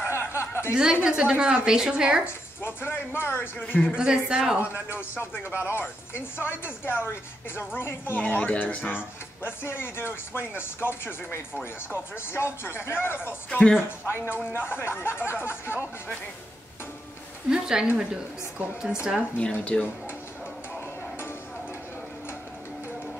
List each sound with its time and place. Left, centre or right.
0.0 s chuckle: left
1.0 s a woman's voice: centre
2.2 s speech: left
3.9 s a woman's voice: centre
4.7 s speech: left
13.5 s speech: centre
13.7 s speech: left
17.5 s a woman's voice: centre
19.3 s speech: left